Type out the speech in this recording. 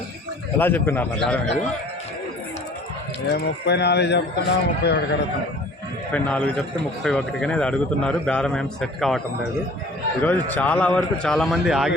ఎలా చెప్పినారు నా బేరం ఇది? మేము 34 చెప్తున్నా, 31 కడుతున్నాం. 34 చెప్తే 31 అనేది అడుగుతున్నారు. బేరం ఏం సెట్ కావటం లేదు. ఈరోజు చాలా వరకు చాలా మంది ఆగి.